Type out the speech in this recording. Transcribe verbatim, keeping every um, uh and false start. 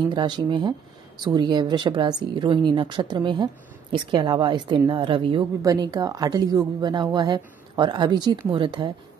राशि में है, सूर्य वृषभ राशि रोहिणी नक्षत्र में है। इसके अलावा इस दिन रवि योग भी बनेगा, अटल योग भी बना हुआ है और अभिजीत मुहूर्त है।